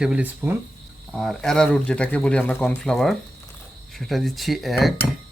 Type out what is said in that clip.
Table spoon. আর arrowroot যেটাকে বলি আমরা কর্নফ্লাওয়ার, সেটা দিচ্ছি 1।